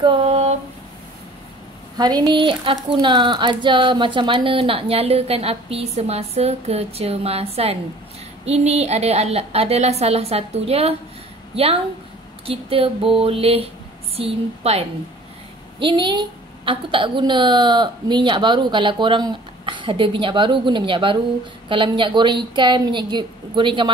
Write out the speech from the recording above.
Assalamualaikum. Hari ni aku nak ajar macam mana nak nyalakan api semasa kecemasan. Ini adalah salah satunya yang kita boleh simpan. Ini aku tak guna minyak baru. Kalau korang ada minyak baru, guna minyak baru. Kalau minyak goreng ikan, minyak goreng ikan.